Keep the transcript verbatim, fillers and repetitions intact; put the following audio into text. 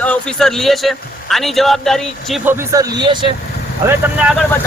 Officer લે છે? આની જવાબદારી ચીફ ઓફિસર લે છે? હવે તમને આગળ બતાવું.